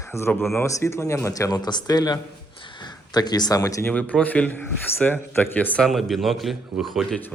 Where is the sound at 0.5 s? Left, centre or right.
Left.